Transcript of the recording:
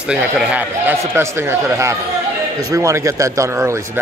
Thing that could have happened. That's the best thing that could have happened, because we want to get that done early so that.